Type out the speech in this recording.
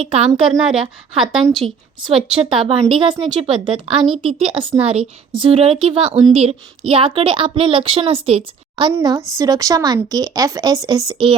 काम करणाऱ्या हातांची स्वच्छता, भांडी घासण्याची पद्धत आणि तिथे असणारे झुरळ किंवा उंदीर याकडे आपले लक्ष नसतेच. अन्न सुरक्षा मानके FSSAI.